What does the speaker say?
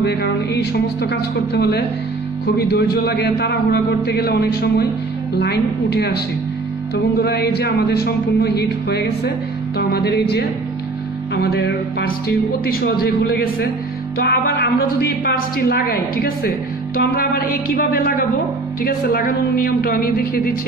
কারণ এই সমস্ত কাজ করতে হলে খুবই ধৈর্য লাগে, তাড়াহুড়া করতে গেলে অনেক সময় লাইন উঠে আসে। তো বন্ধুরা, এই যে আমাদের সম্পূর্ণ হিট হয়ে গেছে। তো আমাদের এই যে আমাদের পার্টসটি অতি সহজে খুলে গেছে। তো আবার আমরা যদি এই পার্টসটি লাগাই, ঠিক আছে, তো আমরা আবার এই কিভাবে লাগাবো, ঠিক আছে, লাগানোর নিয়মটা আমি দেখিয়ে দিচ্ছি।